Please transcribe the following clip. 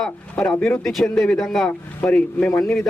మరి అభివృద్ధి చెందే విధంగా మరి మేము అన్ని విధాలు.